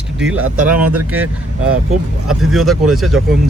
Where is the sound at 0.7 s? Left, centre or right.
Right.